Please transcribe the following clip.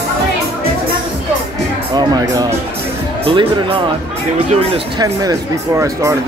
Oh my God. Believe it or not, they were doing this 10 minutes before I started.